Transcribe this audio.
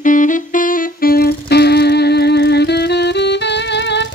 (no speech)